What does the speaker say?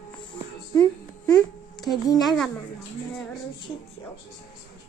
Hı? Hı? Kedi ne zaman çekiyor?